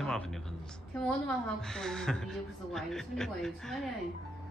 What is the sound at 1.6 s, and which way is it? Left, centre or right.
A woman's voice, centre.